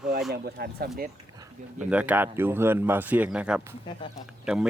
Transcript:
เพราะว่ายังบ่ทันสำเร็จ บรรยากาศอยู่เฮือนบ่าวเสียงนะครับ ยังไม่